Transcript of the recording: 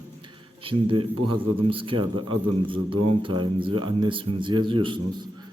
Şimdi bu hazırladığımız kağıda adınızı, doğum tarihinizi ve anne isminizi yazıyorsunuz.